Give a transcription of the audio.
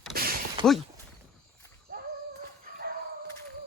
เฮ้ย